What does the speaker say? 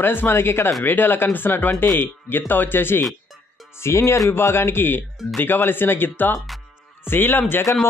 Friends, మనకి ఇక్కడ వీడియోలో కనిపిస్తున్నటువంటి గిత్త వచ్చేసి సీనియర్ విభాగానికి దిగవలసిన గిత్త. శీలం జగన్మోహన్.